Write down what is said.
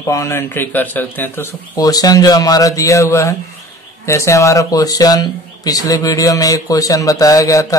Compound entry कर सकते हैं। तो क्वेश्चन जो हमारा दिया हुआ है, जैसे हमारा क्वेश्चन पिछले वीडियो में एक क्वेश्चन बताया गया था।